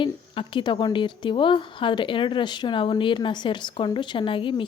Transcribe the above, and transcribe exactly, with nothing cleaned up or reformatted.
ಅಕ್ಕಿ ತೊಗೊಂಡಿರ್ತೀವೋ ಆದರೆ ಎರಡರಷ್ಟು ನಾವು ನೀರನ್ನ ಸೇರಿಸ್ಕೊಂಡು ಚೆನ್ನಾಗಿ ಮಿಕ್ಸ್.